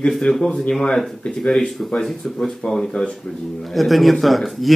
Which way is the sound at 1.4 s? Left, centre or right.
Left.